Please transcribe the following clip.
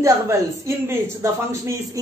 Intervals in which the function is